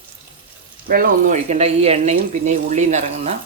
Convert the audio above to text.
വെള്ളമൊന്നും ഒഴിക്കണ്ട. ഈ എണ്ണയും പിന്നെ ഈ ഉള്ളിയിൽ നിന്നിറങ്ങുന്ന.